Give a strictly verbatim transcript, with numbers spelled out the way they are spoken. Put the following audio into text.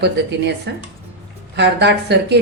पद्धतीने असं फार दाटसर.